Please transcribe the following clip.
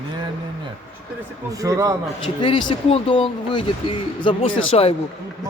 Не-не-не. 4 секунды. Еще рано. 4 секунды он выйдет и забросит шайбу.